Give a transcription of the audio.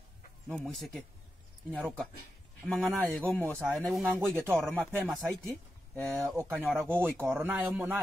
Na omoiseke, enyaroka. Amang'ana aya iga omosae naigwe ng'a ngoigete ororo mapema zaidi, okanyora gogoika ororo naye.